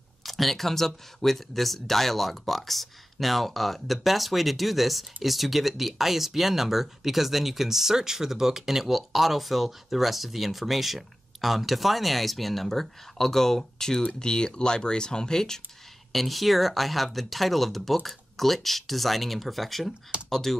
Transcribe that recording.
And it comes up with this dialog box. Now, the best way to do this is to give it the ISBN number, because then you can search for the book and it will autofill the rest of the information. To find the ISBN number, I'll go to the library's homepage, and here I have the title of the book, Glitch: Designing Imperfection. I'll do